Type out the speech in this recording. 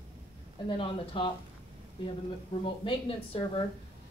And then on the top, we have a remote maintenance server.